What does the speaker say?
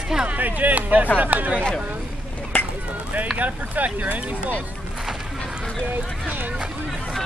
Count. Hey, James, you gotta step into it. Okay, you gotta protect here. Anything close. Yeah, you can.